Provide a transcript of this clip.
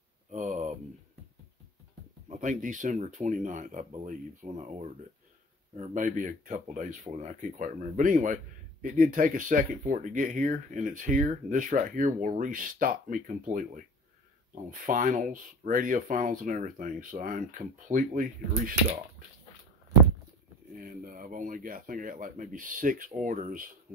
I think December 29th, I believe, when I ordered it. Or maybe a couple days before that. I can't quite remember. But anyway, it did take a second for it to get here, and it's here. And this right here will restock me completely on finals, radio finals, and everything. So I'm completely restocked. And I've only got, I think I got like maybe 6 orders.